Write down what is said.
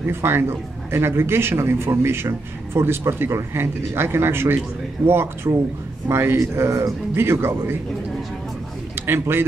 We find an aggregation of information for this particular entity. I can actually walk through my video gallery and play.